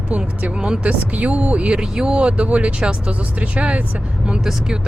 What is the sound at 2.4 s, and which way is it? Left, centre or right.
Speech, right.